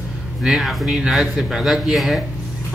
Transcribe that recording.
ने अपनी इनायत से पैदा किया है।